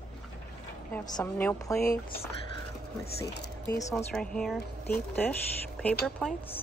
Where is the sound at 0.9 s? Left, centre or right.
Centre.